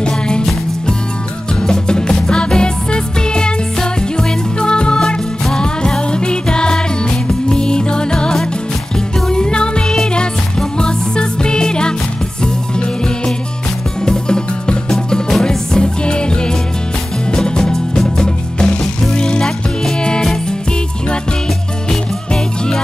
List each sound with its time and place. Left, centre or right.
1.6 s music: centre